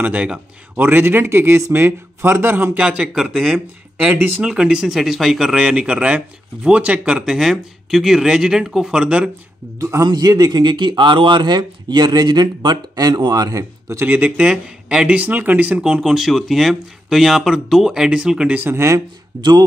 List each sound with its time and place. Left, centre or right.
0.0 s speech: centre
0.8 s speech: right
2.8 s speech: centre
4.0 s speech: right
4.4 s speech: centre
9.8 s a man's voice: right
10.0 s speech: right
14.0 s speech: right
15.8 s speech: centre
18.6 s speech: right
18.9 s speech: right